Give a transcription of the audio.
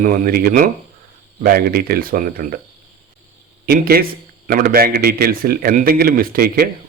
വന്നിരിക്കുന്നു. Bank details വന്നിട്ടുണ്ട്. In case നമ്മുടെ ബാങ്ക് ഡീറ്റെയിൽസിൽ എന്തെങ്കിലും മിസ്റ്റേക്ക്